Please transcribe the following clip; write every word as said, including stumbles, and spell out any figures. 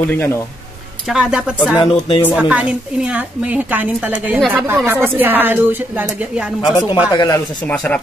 Huling ano, Tsaka dapat sa, Pag nanuot na yung ano sa kanin, ini, may kanin talaga yan Yun nga, sabi ko, dapat. Tapos masarap yung sa ihahalo, siya- lalagyan, iano mo sa suka. habang tumatagal lalo sa sumasarap.